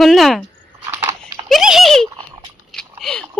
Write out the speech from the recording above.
না।